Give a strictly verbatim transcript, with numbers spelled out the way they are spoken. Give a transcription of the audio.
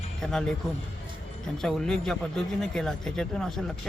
त्यांना लेखून त्यांचा उल्लेख ज्या पद्धतीने केला, त्याच्यातून असं लक्षात.